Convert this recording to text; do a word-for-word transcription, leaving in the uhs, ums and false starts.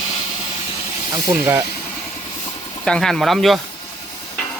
ทางคุณก็ จังหันหมอลำอยู่